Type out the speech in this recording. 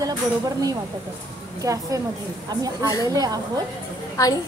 त्याला बरोबर नाही वाटत आहे. कॅफेमध्ये आम्ही आलेले आहोत. आणि.